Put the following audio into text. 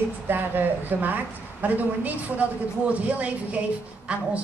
Daar gemaakt. Maar dat doen we niet voordat ik het woord heel even geef aan onze.